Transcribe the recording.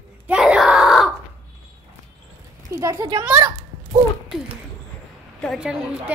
चलो इधर से जंप मारो। तो चलते।